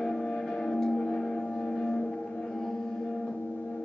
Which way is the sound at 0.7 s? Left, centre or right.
Centre.